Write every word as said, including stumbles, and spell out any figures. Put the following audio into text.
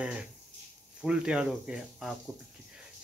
Full तैयार होके आपको।